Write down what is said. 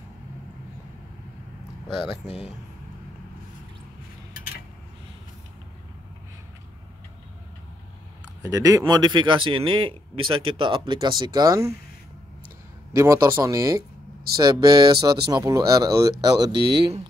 Perek nih. Nah, jadi modifikasi ini bisa kita aplikasikan di motor Sonic CB150R LED.